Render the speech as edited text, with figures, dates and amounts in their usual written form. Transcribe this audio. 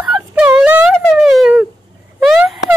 What's going on with you?